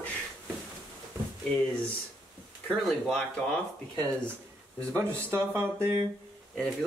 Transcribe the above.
Is currently blocked off because there's a bunch of stuff out there, and if you